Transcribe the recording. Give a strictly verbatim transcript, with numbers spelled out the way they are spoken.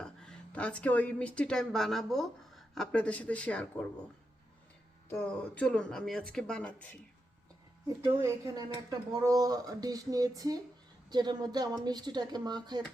তো আজকে ওই মিষ্টিটা আমি বানাবো, আপনাদের সাথে শেয়ার করব। তো চলুন আমি আজকে বানাচ্ছি। তো এখানে আমি একটা বড় ডিশ নিয়েছি, যেটার মধ্যে আমার মিষ্টিটাকে মাখাতে।